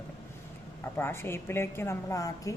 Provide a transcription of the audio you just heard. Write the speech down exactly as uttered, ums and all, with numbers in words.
അപ്പോൾ ആ ഷേപ്പിലേക്ക് നമ്മളാക്കി.